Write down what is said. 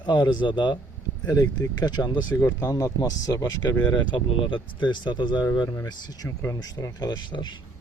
Arızada elektrik kaçanda sigortanın atması, başka bir yere kablolara, tesisata zarar vermemesi için koyulmuştur arkadaşlar.